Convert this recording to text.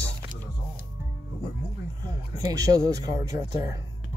I can't show those cards right there.